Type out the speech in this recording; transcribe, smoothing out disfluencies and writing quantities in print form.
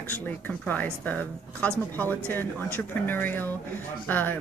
Actually comprised of cosmopolitan, entrepreneurial,